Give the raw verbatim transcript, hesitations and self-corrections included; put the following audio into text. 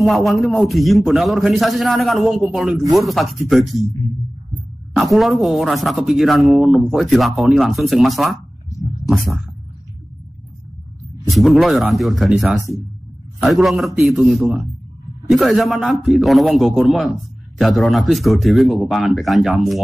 Semua uang ini mau dihimpun. Kalau organisasi senane kan uang kumpul ning dhuwur terus lagi dibagi. Nah, kula niku ora ora kepikiran ngono, pokoke dilakoni langsung sing masalah masalah. Meskipun kula ya anti organisasi. Tapi kula ngerti hitung-hitungan. Ini kayak zaman Nabi, ono wong nggo kurma, diatur Nabi sego dhewe nggo pangan mek kancamu.